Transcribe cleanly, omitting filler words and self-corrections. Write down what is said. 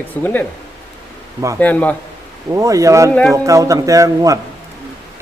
ขศูนย์เนี่ย บ่ แม่นบ่ โอ้ย อย่าว่าตัวเก่าตั้งแต่งวด